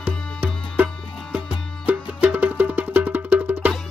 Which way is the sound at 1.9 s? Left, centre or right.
Right.